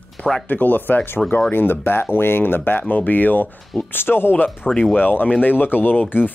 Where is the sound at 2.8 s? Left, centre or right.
Left.